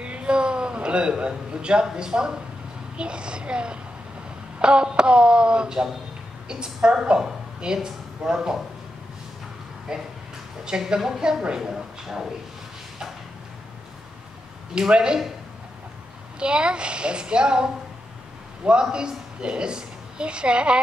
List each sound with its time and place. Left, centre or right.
0.0 s speech: right
9.9 s speech: centre
14.8 s speech: right
16.3 s speech: right
18.7 s a woman's voice: right